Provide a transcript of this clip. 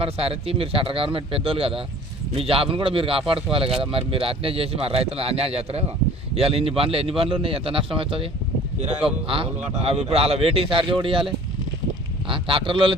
మరి సరతి మీరు central government పెద్దోళ్ళు కదా, మీ జాబ్ను కూడా మీరు కాపాడుకోవాలి కదా. మరి మీరు అట్నే చేసి మరి రైతులను అన్యాయం చేస్తారేమో. ఇవాళ ఎన్ని బండ్లు ఉన్నాయి, ఎంత నష్టం అవుతుంది? ఇప్పుడు అలా వెయిటింగ్ ఛార్జ్ కూడా ఇవ్వాలి. ట్రాక్టర్లో.